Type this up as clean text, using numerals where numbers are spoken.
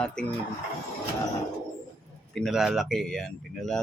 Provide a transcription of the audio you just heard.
Ating pinalalaki. Yan, pinalalaki.